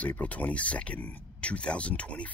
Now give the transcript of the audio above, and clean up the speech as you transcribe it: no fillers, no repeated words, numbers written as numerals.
April 22nd, 2024.